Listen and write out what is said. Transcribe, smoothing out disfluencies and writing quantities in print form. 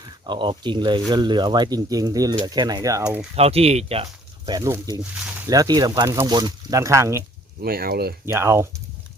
เอาออกจริงเลยก็เหลือไว้จริง ๆ ที่เหลือแค่ไหนก็เอาเท่าที่จะแฝนลูกจริง แล้วที่สำคัญข้างบนด้านข้างนี้ ไม่เอาเลย อย่าเอา